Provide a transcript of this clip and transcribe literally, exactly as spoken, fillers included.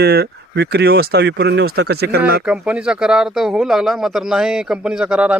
विक्री व्यवस्था, विपणन व्यवस्था कशी करणार? नाही, कंपनीचा करार तर होऊ लागला, मात्र नाही कंपनीचा करार.